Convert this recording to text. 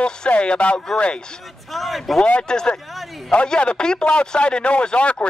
Say about grace? What does the... Oh yeah, the people outside of Noah's Ark were